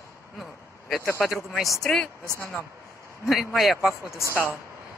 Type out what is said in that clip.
Ну, это подруга моей сестры в основном, ну и моя, походу, стала.